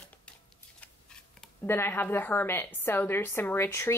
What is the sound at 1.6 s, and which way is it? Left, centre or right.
A woman's voice, left.